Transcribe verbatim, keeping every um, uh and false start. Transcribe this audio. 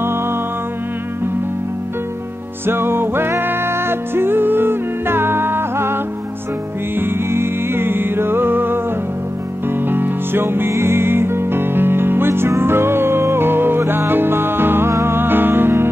So where to now, Saint Peter? Show me which road I'm on.